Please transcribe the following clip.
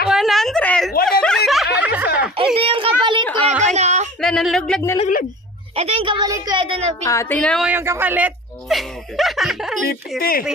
100. 100! Ayos ah! Ito yung kapalit ko ito na. Nalaglag, nalaglag. Ito yung kapalit ko ito na 50. Ah, tingnan mo yung kapalit. Oh, 50.